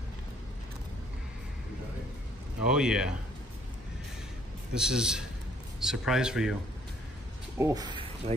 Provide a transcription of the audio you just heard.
Oh yeah. This is a surprise for you. Oof.